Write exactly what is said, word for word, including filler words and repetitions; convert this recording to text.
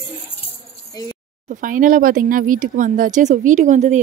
So ஃபைனலாக பார்த்தீங்கன்னா வீட்டுக்கு வந்தாச்சு. ஸோ வீட்டுக்கு வந்தது.